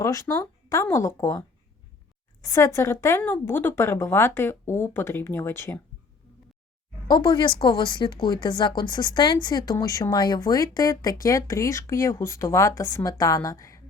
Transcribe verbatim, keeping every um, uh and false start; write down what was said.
Борошно та молоко. Все це ретельно буду перебивати у подрібнювачі. Обов'язково слідкуйте за консистенцією, тому що має вийти таке трішки густувата сметана.